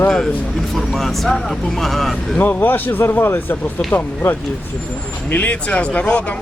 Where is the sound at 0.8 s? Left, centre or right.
Centre.